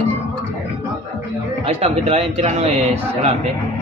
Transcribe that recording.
Ahí está, aunque te la dé entera no es el arte.